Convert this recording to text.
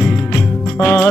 ആ.